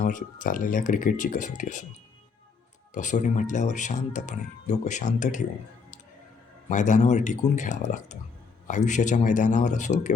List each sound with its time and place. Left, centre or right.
0.0 s speech: left
2.9 s speech: left
6.7 s speech: left